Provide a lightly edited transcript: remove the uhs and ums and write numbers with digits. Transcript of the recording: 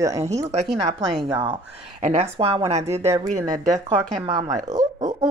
And he looked like he not playing, y'all. And that's why when I did that reading, that death card came out, I'm like, ooh, ooh, ooh.